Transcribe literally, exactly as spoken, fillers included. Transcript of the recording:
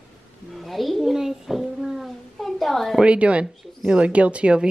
Nettie. And What are you doing? You look guilty over